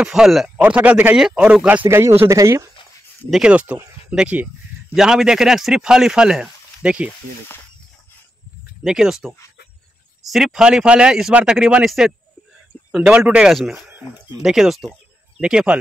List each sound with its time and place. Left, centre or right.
0.0 s speech: centre
0.6 s speech: right
1.9 s speech: right
3.4 s speech: right
4.9 s speech: centre
8.8 s a man's voice: centre
12.9 s speech: centre
13.5 s a man's voice: centre
15.4 s speech: centre